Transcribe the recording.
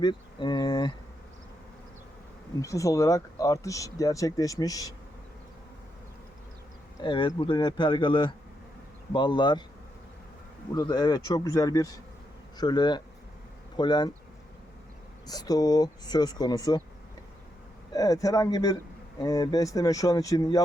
Bir nüfus olarak artış gerçekleşmiş. Evet, burada yine pergalı ballar. Burada da evet çok güzel bir şöyle polen stoğu söz konusu. Evet, herhangi bir besleme şu an için.